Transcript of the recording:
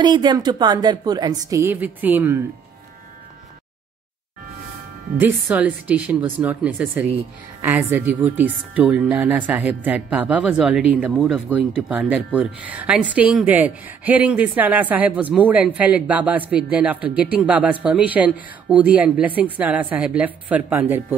Accompany them to Pandharpur and stay with him. This solicitation was not necessary, as the devotees told Nana Sahib that Baba was already in the mood of going to Pandharpur and staying there. Hearing this, Nana Sahib was moved and fell at Baba's feet. Then, after getting Baba's permission, Udi and blessings, Nana Sahib left for Pandharpur.